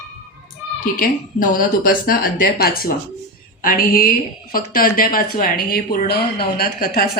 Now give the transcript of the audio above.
ठीक आहे, नवनाथ उपासना अध्याय पाचवा आणि हे फक्त अध्याय पाचवा आहे आणि हे पूर्ण नवनाथ कथा.